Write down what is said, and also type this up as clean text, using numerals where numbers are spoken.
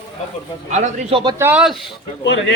3850.